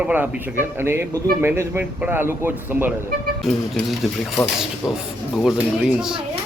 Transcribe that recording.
પણ આપી શકે અને એ બધું મેનેજમેન્ટ પણ આ લોકો જ સંભાળે છે. This is the breakfast of Govardhan Greens.